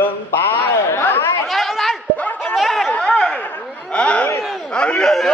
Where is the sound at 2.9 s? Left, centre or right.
Centre.